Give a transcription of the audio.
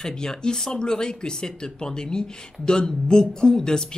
Très bien. Il semblerait que cette pandémie donne beaucoup d'inspiration.